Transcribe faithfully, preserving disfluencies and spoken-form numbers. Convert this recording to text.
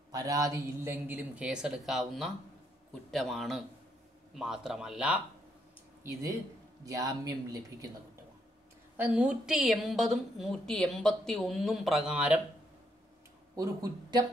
പരാതിയില്ലെങ്കിലും കേസെടുക്കാവുന്ന കുറ്റമാണ്. മാത്രമല്ല, ഇത് ജാമ്യം ലഭിക്കുന്ന കുറ്റമാണ്. അത് നൂറ്റി എൺപതും നൂറ്റി എൺപത്തി ഒന്നും പ്രകാരം ഒരു കുറ്റം.